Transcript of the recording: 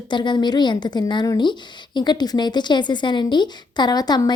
చెప్తారు కదా మీరు ఎంత తిన్నాను అని. ఇంకా టిఫిన్ అయితే చేసేసానండి. తర్వాత అమ్మాయి.